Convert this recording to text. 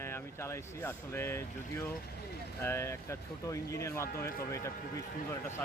হ্যাঁ, আমি চালাইছি। আসলে যদিও একটা ছোট ইঞ্জিনের মাধ্যমে, তবে এটা খুবই সুন্দর একটা।